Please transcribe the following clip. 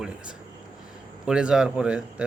পড়ে গেছে। পড়ে যাওয়ার পরে।